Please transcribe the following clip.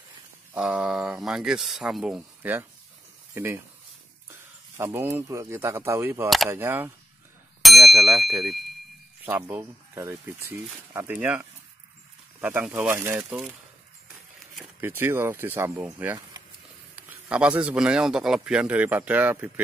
manggis sambung ya. Ini sambung, kita ketahui bahwasanya ini adalah dari sambung dari biji, artinya batang bawahnya itu biji terus disambung ya. Apa sih sebenarnya untuk kelebihan daripada bibit?